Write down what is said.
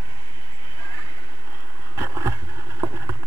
(no speech)